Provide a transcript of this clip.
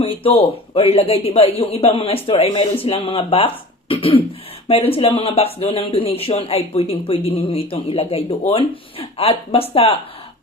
Ito or ilagay, diba, yung ibang mga store ay mayroon silang mga box. Mayroon silang mga box doon ng donation ay pwedeng pwede ninyo itong ilagay doon. At basta